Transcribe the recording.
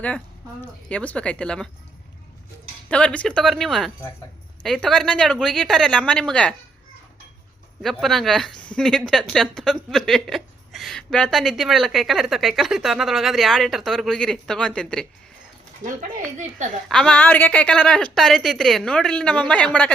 ಎಬ್ಸ್ಬೇಕಾಯ್ತಿಲ್ಲಮ್ಮ. ತಗೋರಿ ಬಿಸ್ಕಿಟ್ ತಗೋರಿ ನೀವು. ಅಯ್ಯ ತಗೋರಿ, ನಂದು ಎರಡು ಗುಳಿಗೆ ಇಟ್ಟಾರಲ್ಲ ಅಮ್ಮ ನಿಮ್ಗೆ. ಗಪ್ಪ ನಂಗೆ ನಿದ್ದೆ ಹತ್ಲಿ ಅಂತಂದ್ರಿ. ಬೆಳ್ತಾ ನಿದ್ದೆ ಮಾಡಿಲ್ಲ, ಕೈಕಾಲು ಹರಿತಾವ ಕೈಕಾಲು ಹರಿತಾವ ಅನ್ನೋದ್ರೊಳಗಾದ್ರೆ ಎರಡು ಇಟ್ಟಾರ. ತಗೋರಿ ಗುಳಿಗಿರಿ ತಗೋ ಅಂತಿಂತ್ರಿ. ನನ್ನ ಕಡೆ ಇದು ಇತ್ತದ. ಅಮ್ಮ ಅವ್ರಿಗೆ ಕೈಕಾಲರ ಅಷ್ಟ ಹರಿತೈತ್ರಿ. ನೋಡ್ರಿ ಇಲ್ಲಿ ನಮ್ಮಮ್ಮ ಹೆಂಗ್ ಮಾಡಕ.